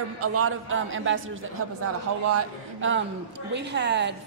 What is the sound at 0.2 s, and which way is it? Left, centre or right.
A woman's voice, right.